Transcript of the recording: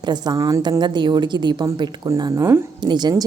ప్రశాంతంగా దేవుడికి దీపం పెట్టుకున్నాను. నిజం.